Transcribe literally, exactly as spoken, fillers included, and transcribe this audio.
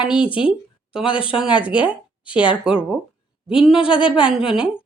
বানিয়েছি তোমাদের সঙ্গে আজকে শেয়ার করব। ভিন্ন স্বাদের ব্যঞ্জনে।